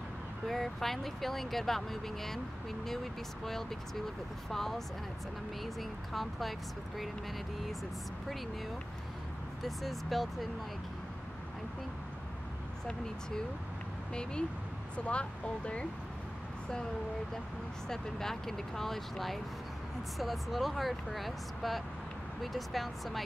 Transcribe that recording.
We're finally feeling good about moving in. We knew we'd be spoiled because we live at the Falls and it's an amazing complex with great amenities. It's pretty new. This is built in, like, I think 72, maybe. It's a lot older. So we're definitely stepping back into college life. And so that's a little hard for us, but we just found some